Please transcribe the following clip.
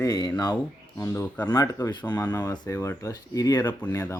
ನಾವು ಒಂದು ಕರ್ನಾಟಕ ವಿಶ್ವಮಾನವ ಸೇವಾ ಟ್ರಸ್ಟ್ ಹಿರಿಯರ ಪುಣ್ಯಧಾಮ.